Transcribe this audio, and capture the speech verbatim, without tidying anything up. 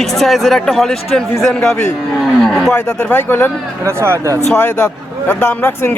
Big সাইজের একটা Holstein Friesian গাভি, কয় দাঁতের ভাই কইলেন? এটা ছয় দাঁত। ছয় দাঁত। এর দাম রাখছেন?